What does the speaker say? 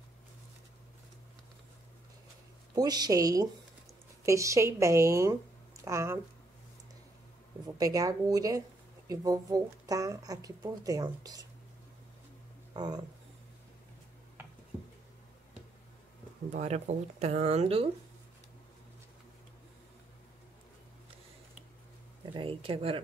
Puxei, fechei bem, tá? Eu vou pegar a agulha e vou voltar aqui por dentro. Ó. Bora voltando. Peraí que agora